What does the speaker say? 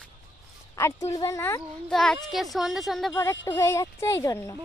আর তুলবে না। তো আজকে সন্ধ্যে সন্ধ্যে পর একটু হয়ে যাচ্ছে এই জন্য।